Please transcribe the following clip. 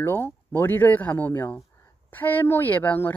머리를 감으며 탈모 예방을.